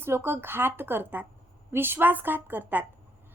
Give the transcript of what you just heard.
लोक घात करतात, विश्वासघात करतात.